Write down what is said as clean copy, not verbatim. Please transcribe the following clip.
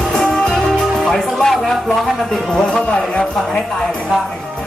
ขออีกสักรอบครับร้องให้มันติดหูเข้าไปครับฟังให้ตายไปข้างหนึ่ง